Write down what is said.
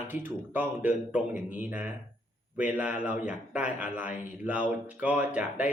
ที่ถูกต้องเดินตรงอย่างนี้นะ เวลาเราอยากได้อะไร เราก็จะได้